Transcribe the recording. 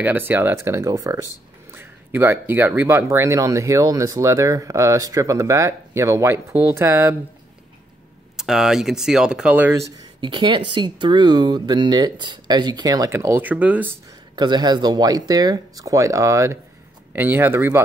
I got to see how that's going to go first. You got Reebok branding on the heel and this leather strip on the back. You have a white pull tab. You can see all the colors. You can't see through the knit as you can like an Ultraboost because it has the white there. It's quite odd. And you have the Reebok